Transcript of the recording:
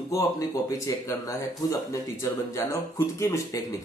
को अपनी copy check करना है, खुद अपने टीचर बन जाना और खुद की मिस्टेक निकालना।